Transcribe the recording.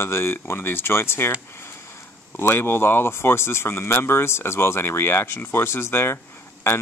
One of these joints here. Labeled all the forces from the members as well as any reaction forces there. And